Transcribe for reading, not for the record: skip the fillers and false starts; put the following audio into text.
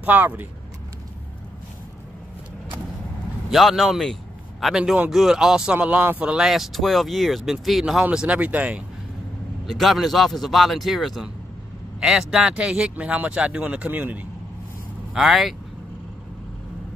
Poverty. Y'all know me. I've been doing good all summer long for the last 12 years. Been feeding the homeless and everything. The governor's office of volunteerism. Ask Dante Hickman how much I do in the community. All right?